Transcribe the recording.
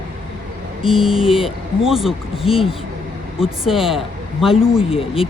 І мозок їй оце малює.